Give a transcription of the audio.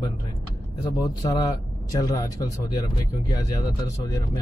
बन रहे हैं। ऐसा बहुत सारा चल रहा है आजकल सऊदी अरब में, क्योंकि आज ज़्यादातर सऊदी अरब में।